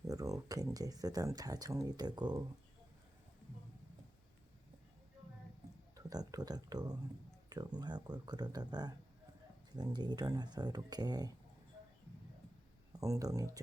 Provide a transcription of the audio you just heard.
요렇게 이제 쓰담 다 정리되고 토닥토닥도 좀 하고 그러다가 제가 이제 일어나서 이렇게 엉덩이.